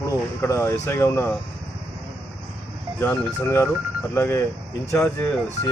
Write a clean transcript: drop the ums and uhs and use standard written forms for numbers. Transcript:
ఇప్పుడు ఇక్కడ ఎస్ఐగా ఉన్న జాన్ విల్సన్ గారు, అట్లాగే ఇన్ఛార్జ్.